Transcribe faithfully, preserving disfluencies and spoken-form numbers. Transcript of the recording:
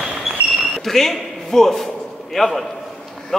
Dreh, Wurf. Jawohl.